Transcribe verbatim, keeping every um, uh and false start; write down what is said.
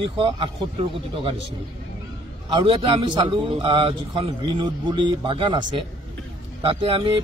তিনিশ আঠসত্তৰ কোটি টকা দিছিলোঁ। আৰু এটা আমি চালোঁ, যিখন গ্ৰীণউড বুলি বাগান আছে, তাতে আমি।